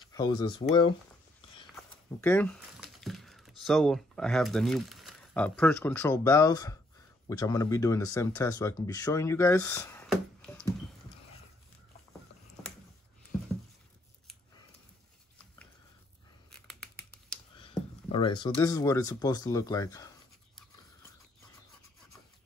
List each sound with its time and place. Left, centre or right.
0.1 s speech: centre
16.5 s scissors: centre
17.6 s speech: centre